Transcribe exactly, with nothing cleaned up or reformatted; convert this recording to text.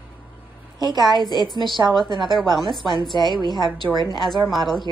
Hey guys, it's Michelle with another Wellness Wednesday. We have Jordan as our model here.